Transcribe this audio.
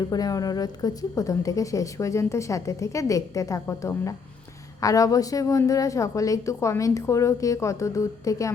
করে অনুরোধ করছি, প্রথম থেকে শেষ পর্যন্ত সাথে থেকে দেখতে থাকো তোমরা। আর অবশ্যই বন্ধুরা সকলে একটু কমেন্ট করো কে কত দূর থেকে।